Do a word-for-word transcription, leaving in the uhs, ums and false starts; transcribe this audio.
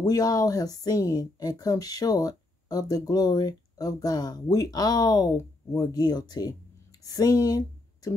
We all have sinned and come short of the glory of God. We all were guilty. Sin, to